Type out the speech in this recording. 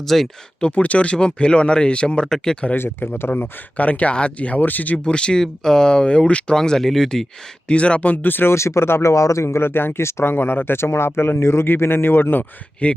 जाईल तो पुढच्या वर्षी पण फेल होणार आहे, हे 100% खरं आहे शेतकरी मित्रांनो. कारण की आज ह्या वर्षीची बुरशी एवढी स्ट्रॉंग झालेली होती, ती जर आपण दुसऱ्या वर्षी परत आपल्या वावरात घेऊन गेलो, ती आणखी स्ट्रॉंग होणार आहे. त्याच्यामुळे आपल्याला निरोगी बिणं निवडणं हे.